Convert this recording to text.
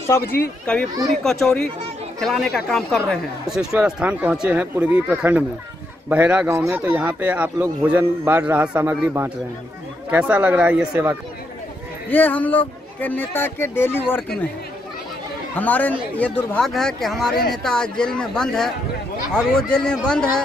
सब्जी, कभी पूरी कचौड़ी खिलाने का काम कर रहे हैं। कुशेश्वर स्थान पहुंचे हैं पूर्वी प्रखंड में बहेरा गांव में, तो यहाँ पे आप लोग भोजन बांट रहा सामग्री बांट रहे हैं, कैसा लग रहा है ये सेवा? ये हम लोग के नेता के डेली वर्क में है। हमारे ये दुर्भाग्य है कि हमारे नेता आज जेल में बंद है और वो जेल में बंद है।